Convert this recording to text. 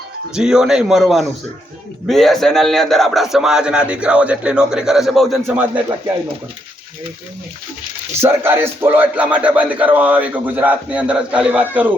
જીઓ નહીં, મરવાનું છે. બીએસએનએલ ની અંદર આપણા સમાજના દીકરાઓ જેટલી નોકરી કરે છે, બહુજન સમાજને એટલા ક્યાંય નોકરી. સરકારી સ્કૂલો એટલા માટે બંધ કરવામાં આવી કે ગુજરાતની અંદર જ ખાલી વાત કરું.